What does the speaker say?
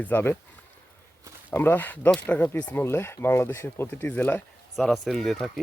যাবে। আমরা 10 টাকা পিস মূল্যে বাংলাদেশের প্রতিটি জেলায় চারা সেল দিয়ে থাকি।